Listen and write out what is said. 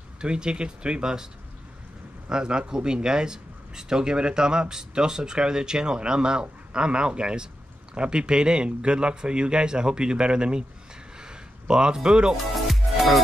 3 tickets, 3 bust. That's not cool bean, guys. Still give it a thumb up. Still subscribe to the channel, and I'm out. I'm out, guys. Happy payday and good luck for you guys. I hope you do better than me. But it's brutal. Brutal.